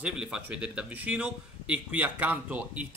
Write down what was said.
ve le faccio vedere da vicino, e qui accanto i